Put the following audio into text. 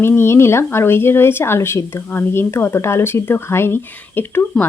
আমি নিয়ে নিলাম। আর ওই যে রয়েছে আলু সিদ্ধ, আমি কিন্তু অতটা আলু সিদ্ধ খাইনি, একটু।